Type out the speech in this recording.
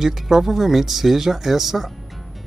Que provavelmente seja essa.